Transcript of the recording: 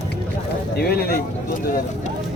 ते वेलेले 2 दिवस झाले.